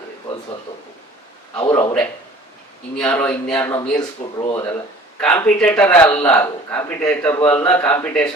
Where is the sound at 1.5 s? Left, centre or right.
Centre.